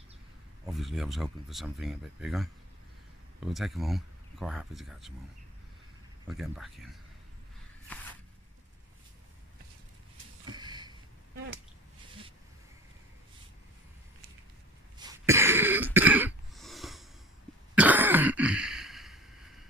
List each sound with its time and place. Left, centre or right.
0.7 s speech: centre
6.2 s speech: centre
7.9 s a sound: centre
10.4 s a sound: centre
15.0 s cough: centre
17.7 s throat clearing: centre